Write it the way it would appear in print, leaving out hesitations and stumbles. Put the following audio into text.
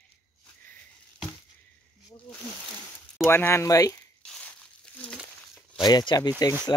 One hand, boy. Boy, you chubby things.